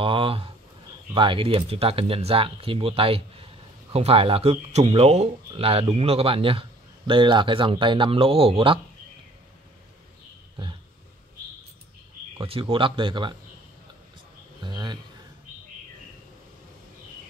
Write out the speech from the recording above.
Có vài cái điểm chúng ta cần nhận dạng khi mua tay. Không phải là cứ trùng lỗ là đúng đâu các bạn nhé. Đây là cái dòng tay 5 lỗ của Godox. Có chữ Godox đây các bạn. Đấy.